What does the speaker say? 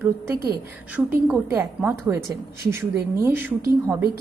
প্রত্যেকে শুটিং করতে একমত হয়েছেন। শিশুদের নিয়ে শুটিং হবে।